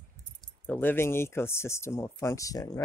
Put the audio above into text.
The living ecosystem will function.